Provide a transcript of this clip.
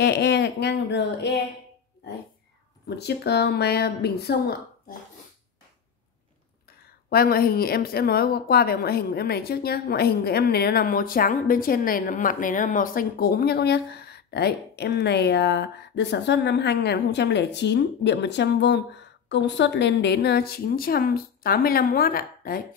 EE-RE. Đấy, một chiếc máy bình xông ạ. Đấy. Quay ngoại hình thì em sẽ nói qua về ngoại hình của em này trước nhá. Ngoại hình của em này nó là màu trắng, bên trên này là mặt này nó là màu xanh cốm nhá các bác nhá. Đấy, em này được sản xuất năm 2009, điện 100V, công suất lên đến 985W ạ. Đấy.